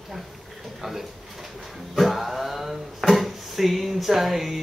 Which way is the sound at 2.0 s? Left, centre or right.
Centre.